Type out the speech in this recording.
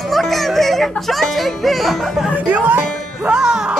Look at me! You're judging me! You what? Ah!